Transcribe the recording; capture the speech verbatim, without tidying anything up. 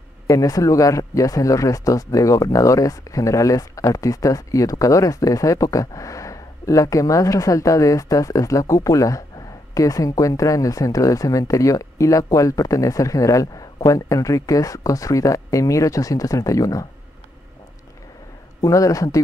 En ese lugar yacen los restos de gobernadores, generales, artistas y educadores de esa época. La que más resalta de estas es la cúpula, que se encuentra en el centro del cementerio y la cual pertenece al general Juan Enríquez, construida en mil ochocientos treinta y uno. Uno de los antiguos